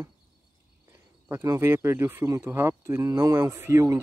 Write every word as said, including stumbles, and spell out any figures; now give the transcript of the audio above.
Para que não venha perder o fio muito rápido. Ele não é um fio.